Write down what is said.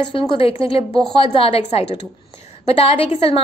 इस फिल्म को देखने के लिए बहुत ज्यादा एक्साइटेड हूँ। बता दें कि सलमान।